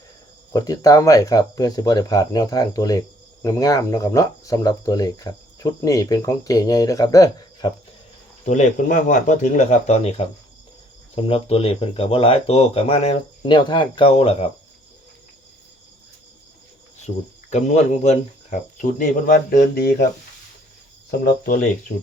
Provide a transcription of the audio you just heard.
กดติดตามไว้ครับ เพื่อสิบ่ได้พลาดแนวทางตัวเลขงามๆเนาะครับเนาะสำหรับตัวเลขครับ ชุดนี้เป็นของเจใหญ่นะครับเด้อครับ ตัวเลขเพิ่นมาฮอดมาถึงแล้วครับ ตอนนี้ครับ สำหรับตัวเลขเพิ่นก็บ่หลายตัวก็มาในแนวทางเก่าล่ะครับ สูตรคำนวณของเพิ่นครับ สูตรนี้เพิ่นว่าเดินดีครับ สำหรับตัวเลขสูตร